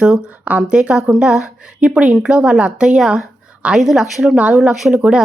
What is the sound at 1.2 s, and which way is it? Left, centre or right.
Speech, centre.